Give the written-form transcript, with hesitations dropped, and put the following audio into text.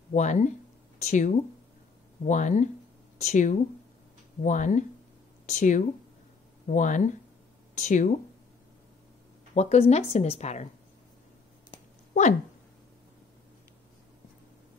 1, 2, 1, 2, 1, 2, 1, 2. What goes next in this pattern? 1.